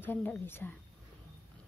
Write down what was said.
Ndak bisa.